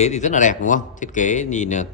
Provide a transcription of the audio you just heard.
Thì rất là đẹp đúng không? Thiết kế nhìn.